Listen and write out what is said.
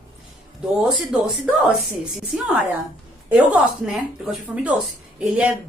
Doce, doce, doce. Sim, senhora. Eu gosto, né? Eu gosto de perfume doce. Ele é